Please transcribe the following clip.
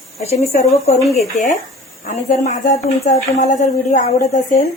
असे मी सर्व करून घेते आहे. आणि जर माझा तुम्हाला जर व्हिडिओ आवडत असेल.